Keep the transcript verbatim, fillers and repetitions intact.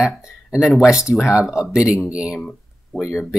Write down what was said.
And then West, you have a bidding game where you're bidding.